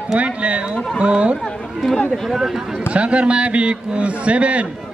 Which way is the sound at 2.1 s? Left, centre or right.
Centre.